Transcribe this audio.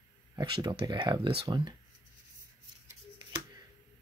I actually don't think I have this one.